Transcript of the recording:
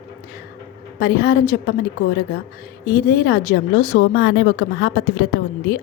పరిహారం చెప్పమని కోరగా, ఇదే రాజ్యంలో సోమ అనే ఒక మహాపతివ్రత ఉంది.